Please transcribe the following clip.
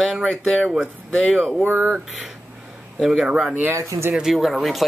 Ben right there with They at Work. Then we got a Rodney Atkins interview. We're going to replay.